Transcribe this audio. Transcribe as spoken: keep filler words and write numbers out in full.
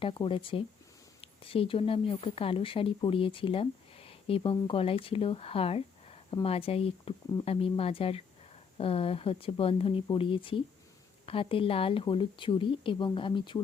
করেছে, সেই জন্য আমি ওকে কালো শাড়ি পরিয়েছিলাম এবং গলায় ছিল হার, মাজায় একটু আমি মাজার হচ্ছে বন্ধনী পরিয়েছি, হাতে লাল হলুদ চুড়ি এবং আমি চুল।